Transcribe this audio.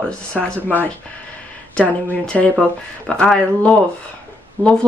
It's the size of my dining room table. But I love, love,